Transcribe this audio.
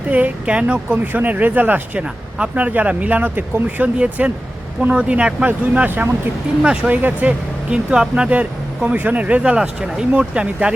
কেন কমিশনের রেজাল্ট আসছে না? আপনারা যারা মিলানোতে কমিশন দিয়েছেন 15 দিন, 1 মাস, 2 মাস, এমনকি 3 মাস হয়ে গেছে, কিন্তু আপনাদের কমিশনের রেজাল্ট আসছে না। এই মুহূর্তে আমি দাঁড়িয়ে।